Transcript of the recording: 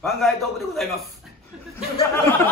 番外トークでございます。